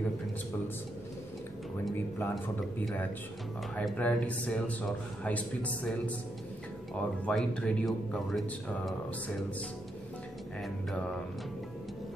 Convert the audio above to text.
The principles when we plan for the PRACH, high priority cells or high speed cells or wide radio coverage cells, and